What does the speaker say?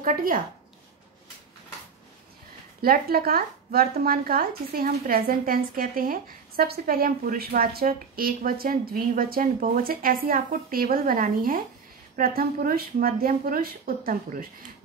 Cut गया। लट लकार वर्तमान काल जिसे हम प्रेजेंट टेंस कहते हैं। सबसे पहले हम पुरुषवाचक, एक वचन, द्विवचन, बहुवचन, ऐसी आपको टेबल बनानी है। प्रथम पुरुष, मध्यम पुरुष, उत्तम पुरुष।